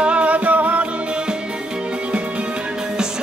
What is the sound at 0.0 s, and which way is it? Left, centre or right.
Music, right.